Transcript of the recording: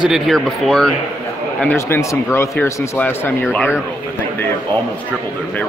Visited here before, and there's been some growth here since last time you were here. I think they've almost tripled their payroll.